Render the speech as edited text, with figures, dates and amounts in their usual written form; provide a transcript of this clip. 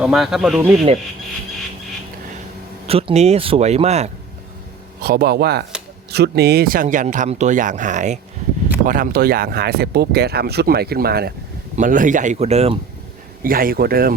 ต่อมาครับมาดูมีดเหน็บ ชุดนี้สวยมาก ขอบอกว่าชุดนี้ช่างยันทำตัวอย่างหาย พอทำตัวอย่างหายเสร็จปุ๊บแกทำชุดใหม่ขึ้นมาเนี่ย มันเลยใหญ่กว่าเดิม ใหญ่กว่าเดิม